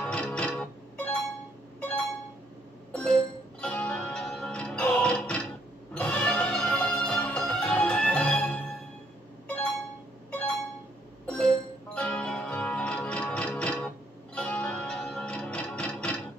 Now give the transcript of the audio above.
(no speech)